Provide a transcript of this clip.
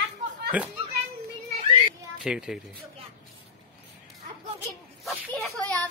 आपको ऑक्सीजन मिलना चाहिए। ठीक ठीक ठीक। आपको पत्ती रखो।